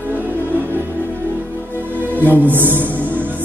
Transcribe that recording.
Ia auzi.